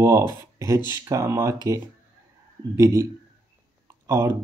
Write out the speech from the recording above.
Of h comma k be the.